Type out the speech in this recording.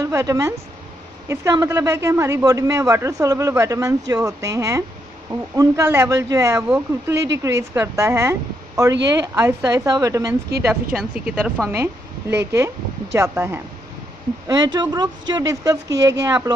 Vitamins. इसका मतलब है कि हमारी बॉडी में water soluble vitamins जो होते हैं, उनका लेवल जो है वो क्विकली डिक्रीज़ करता है और ये आहिस्ता आहिस्ता विटामिन्स की डेफिशिएंसी की तरफ हमें लेके जाता है। टू ग्रुप्स जो डिस्कस किए गए हैं आप लोगों।